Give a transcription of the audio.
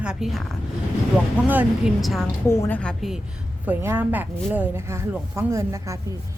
คะพี่ค่ะหลวงพ่อเงินพิมพ์ช้างคู่นะคะ พี่สวยงามแบบนี้เลยนะคะ หลวงพ่อเงินนะคะพี่